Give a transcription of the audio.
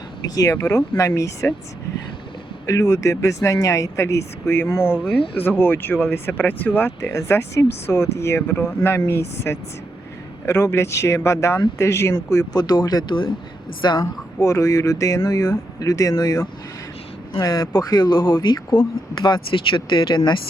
Євро на місяць. Люди без знання італійської мови згоджувалися працювати за 700 євро на місяць, роблячи баданте жінкою по догляду за хворою людиною, людиною похилого віку 24 на